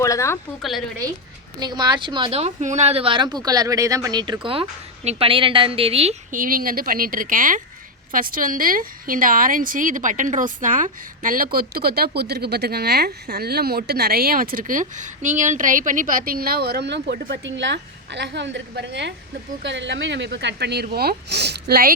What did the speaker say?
போல தான் பூக்கள் அறுவடை. இன்றைக்கி மார்ச் மாதம் 3வது வாரம் பூக்கள் அறுவடை தான் பண்ணிகிட்ருக்கோம். இன்றைக்கி 12ஆம் தேதி ஈவினிங் வந்து பண்ணிகிட்ருக்கேன். ஃபஸ்ட்டு வந்து இந்த ஆரஞ்சு, இது பட்டன் ரோஸ் தான். நல்ல கொத்து கொத்தாக பூத்துருக்கு பார்த்துக்கோங்க. நல்ல மொட்டு நிறைய வச்சுருக்கு. நீங்கள் வந்து ட்ரை பண்ணி பார்த்தீங்களா? உரம்லாம் போட்டு பார்த்தீங்களா? அழகாக வந்திருக்கு பாருங்கள். இந்த பூக்கள் எல்லாமே நம்ம இப்போ கட் பண்ணிடுவோம். லைக்.